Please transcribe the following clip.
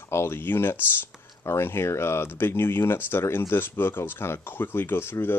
All the units are in here. The big new units that are in this book, I'll just kind of quickly go through those.